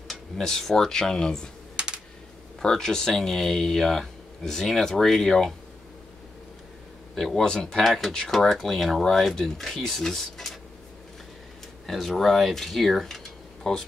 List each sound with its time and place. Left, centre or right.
0.1 s speech: centre
2.6 s speech: centre
7.2 s speech: centre
7.8 s speech: centre
11.8 s speech: centre